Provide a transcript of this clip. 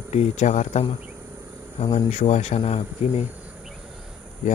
di Jakarta mah dengan suasana begini. Ya.